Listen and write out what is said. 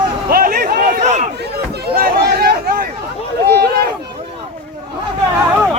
Police మోసం.